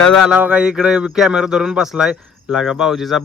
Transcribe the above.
झाला बघा, इकडे कॅमेरा धरून बसलाय लागा भाऊजीचा.